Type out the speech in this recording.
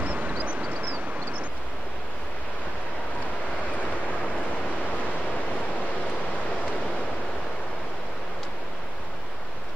(no speech)